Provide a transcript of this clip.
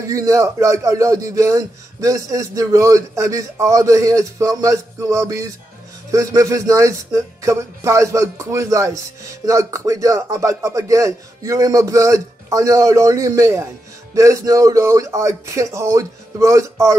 You now like I loved you then. This is the road, and these are the hands from my scrubbies. This Memphis nights that cover past my quiz lights, and I quit down, I'm back up again. You're in my blood, I'm not a lonely man. There's no road I can't hold. The roads are.